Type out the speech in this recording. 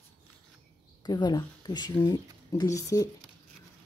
Que voilà, que je suis venue glisser.